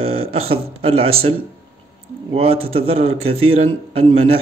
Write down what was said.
أخذ العسل، وتتضرر كثيرا المناحل.